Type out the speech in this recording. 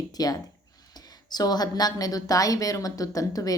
ಇತ್ಯಾದಿ. ಸೊ 14ನೇದು ತಾಯಿ ಬೇರು ಮತ್ತು ತಂತು ಬೇರು.